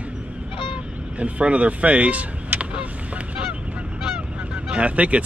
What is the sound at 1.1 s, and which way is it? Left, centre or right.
Speech, right.